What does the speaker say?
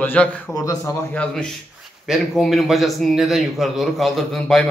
Olacak. Orada sabah yazmış. Benim kombinin bacasını neden yukarı doğru kaldırdığın bay.